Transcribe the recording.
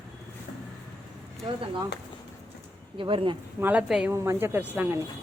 தங்கம் இங்கே பாருங்க, மழை பெய்யும் மஞ்சள் கரிசலாங்கண்ணி.